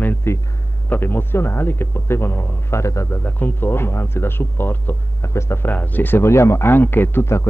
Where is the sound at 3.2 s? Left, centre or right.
Left.